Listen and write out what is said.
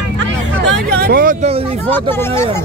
Foto y foto con ella.